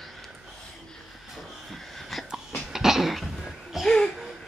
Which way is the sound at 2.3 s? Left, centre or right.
Centre.